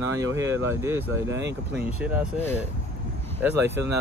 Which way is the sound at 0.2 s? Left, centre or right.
Centre.